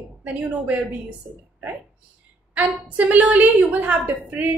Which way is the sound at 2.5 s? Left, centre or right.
Right.